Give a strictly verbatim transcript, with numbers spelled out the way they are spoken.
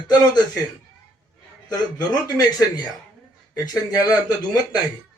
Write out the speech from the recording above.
कत्तल होत असेल तर जरूर तुम्ही ॲक्शन घ्या. ॲक्शन घ्यायला आमचं दुमत नाही.